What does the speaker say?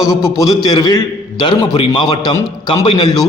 வகுப்பு பொதுத் தேர்வில் தருமபுரி மாவட்டம் கம்பைநல்லூர்.